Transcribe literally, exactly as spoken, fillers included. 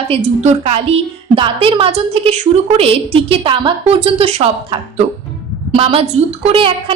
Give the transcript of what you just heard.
তাতে জুতোর কালি, দাঁতের মাজন থেকে শুরু করে টিকে তামাক পর্যন্ত সব থাকতো। মামা জুত করে একখানা।